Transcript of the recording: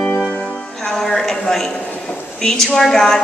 Power and might be to our God.